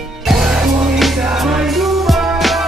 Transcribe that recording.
Vai começar mais uma.